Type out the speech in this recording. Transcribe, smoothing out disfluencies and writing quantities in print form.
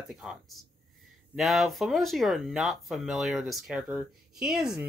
Now, for most of you who are not familiar with this character, he is